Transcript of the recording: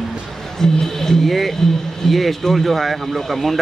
ये स्टॉल जो है हम लोग का मुंडा।